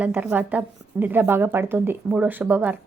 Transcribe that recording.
తర్వాత నిద్ర బాగా పడుతుంది. మూడో శుభవార్త.